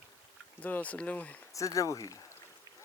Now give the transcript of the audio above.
Да, це для вугілля. Це для вугілля.